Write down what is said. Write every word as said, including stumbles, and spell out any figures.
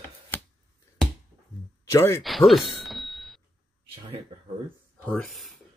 Giant Hearth. Giant Hearth? Hearth.